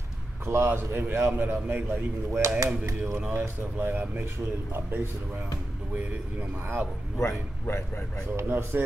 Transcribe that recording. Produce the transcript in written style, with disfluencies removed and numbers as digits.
Collage of every album that I make, like even the Way I Am video and all that stuff. Like I make sure that I base it around the way it is, you know, my album. You know what I mean? Right. So Enough Said.